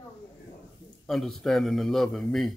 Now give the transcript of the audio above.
Understanding and loving me.